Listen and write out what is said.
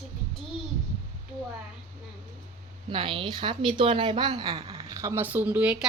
Skibidi ตัวนั้น ไหนครับ มีตัวอะไรบ้าง เข้ามาซูมดูใก